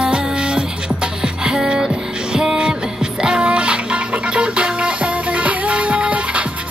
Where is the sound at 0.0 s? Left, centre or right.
Centre.